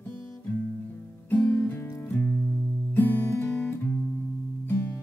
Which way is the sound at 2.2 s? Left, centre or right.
Centre.